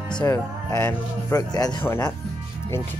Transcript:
So, broke the other one up into